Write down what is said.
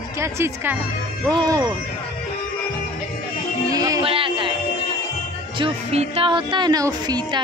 क्या चीज़ का है? ओ ये जो फीता होता है ना, वो फीता।